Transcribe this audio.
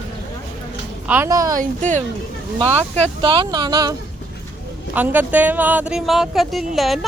ஆனால் இது மார்க்கெட் தான். ஆனால் அங்கத்தே மாதிரி மார்க்கெட் இல்லை. என்ன?